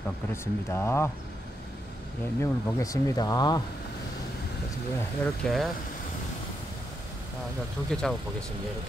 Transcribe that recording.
그렇습니다. 예, 매물 보겠습니다. 그래서 예, 이렇게 두 개 잡아 보겠습니다. 이렇게.